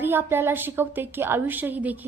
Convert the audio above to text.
आपल्याला शिकवते की आयुष्य ही देखील.